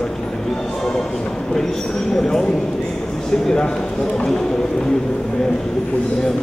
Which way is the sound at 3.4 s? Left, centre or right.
Centre.